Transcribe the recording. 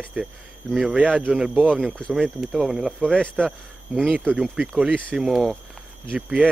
Il mio viaggio nel Borneo, in questo momento mi trovo nella foresta, munito di un piccolissimo GPS.